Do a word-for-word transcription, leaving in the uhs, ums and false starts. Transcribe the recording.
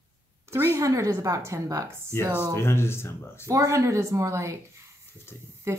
three hundred is about ten bucks. So Yes, three hundred is ten bucks. four hundred is more like fifteen.